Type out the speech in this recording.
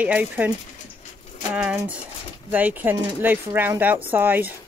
Open and they can loaf around outside.